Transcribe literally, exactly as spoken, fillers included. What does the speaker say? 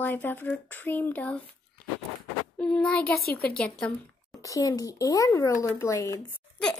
I've ever dreamed of. I guess you could get them. Candy and rollerblades. This.